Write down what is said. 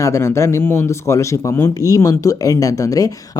ಆದ ನಂತರ ನಿಮ್ಮ ಒಂದು ಸ್ಕಾಲರ್ಶಿಪ್ ಅಮೌಂಟ್ ಈ ಮಂತು ಎಂಡ್ ಅಂತಂದರೆ.